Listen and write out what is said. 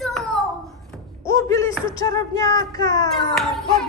Ubili su čarobnjaka.